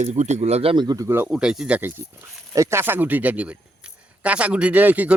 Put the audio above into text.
গুটিগুলো যে আমি গুটিগুলো উঠাইছি দেখাইছি, এই কাঁচা গুটিটা নেবেন। কাঁচা গুটিটা কী?